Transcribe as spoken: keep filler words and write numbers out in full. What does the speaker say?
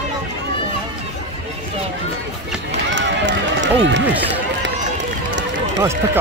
Oh, yes. Nice pick up.